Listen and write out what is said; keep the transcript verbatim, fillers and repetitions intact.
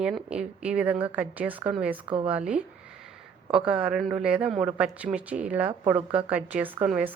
ఈ విధంగా కట్ చేసుకొని వేసుకోవాలి. ఒక రెండు లేదా మూడు పచ్చిమిర్చి ఇలా పొడుగ్గా కట్ చేసుకొని వేసుకోవాలి.